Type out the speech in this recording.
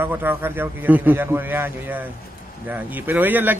Hago trabajar ya porque ya tiene ya 9 años, ya, pero ella es la